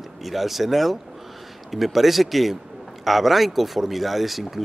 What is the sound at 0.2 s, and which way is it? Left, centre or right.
Speech, centre.